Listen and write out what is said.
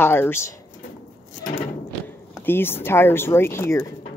Tires. These tires right here.